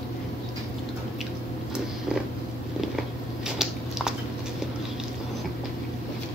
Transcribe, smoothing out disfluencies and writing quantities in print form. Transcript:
(no speech)